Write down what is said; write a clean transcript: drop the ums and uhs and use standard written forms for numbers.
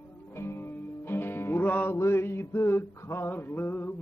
Buralıydı karlı.